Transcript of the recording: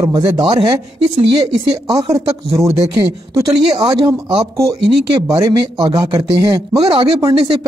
और मजेदार है, इसलिए इसे आखिर तक जरूर देखें। तो चलिए आज हम आपको इन्हीं के बारे में आगाह करते हैं। मगर आगे बढ़ने से